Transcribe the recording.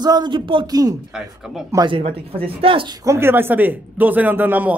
Anos de pouquinho. Aí fica bom. Mas ele vai ter que fazer esse teste. Como que ele vai saber? Dosando andando na moto.